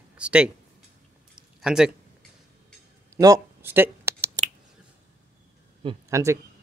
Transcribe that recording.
Stay. Handshake. No, stay. Handshake.